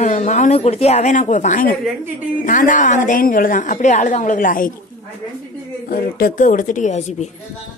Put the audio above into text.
மாவனுக்கு கொடுத்தே அவன் நான் வாங்கி நான் தான் வாங்குதேன்னு சொல்லுதான். அப்படி ஆளுதான் உங்களுக்கு லாய்க்கு. ஒரு டெக்கை கொடுத்துட்டு யோசிப்பேன்.